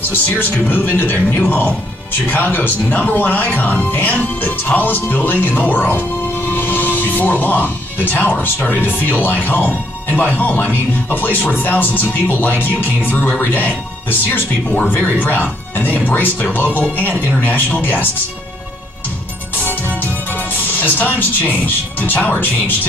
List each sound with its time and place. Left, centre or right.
0.1 s a man's voice: left
20.5 s speech: left